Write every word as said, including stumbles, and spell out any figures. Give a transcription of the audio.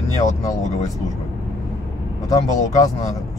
Не от налоговой службы. Но там было указано,